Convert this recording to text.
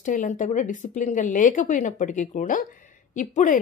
Style అంతా కూడా డిసిప్లిన్గా లేకపోయినప్పటికీ కూడా ఇప్పుడైనా.